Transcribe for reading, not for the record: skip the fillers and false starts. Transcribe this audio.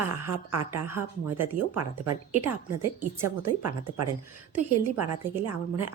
Half আটা half ময়দা দিয়েও বানাতে পারেন, এটা আপনাদের ইচ্ছা মতোই বানাতে পারেন। তো হেলদি বানাতে গেলে আমার মনে হয়।